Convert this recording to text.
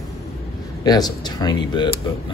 It has a tiny bit, but